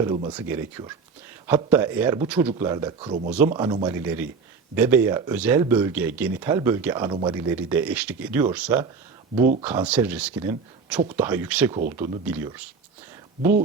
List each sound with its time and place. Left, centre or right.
0.0 s speech: centre
9.4 s speech: right
9.6 s speech: centre